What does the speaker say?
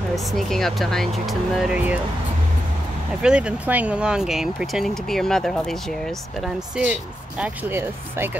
I was sneaking up behind you to murder you. I've really been playing the long game, pretending to be your mother all these years, but I'm actually a psycho.